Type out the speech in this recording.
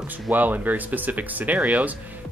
Well in very specific scenarios.